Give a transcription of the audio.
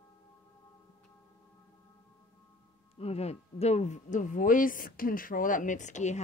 Oh my god, the voice control that Mitski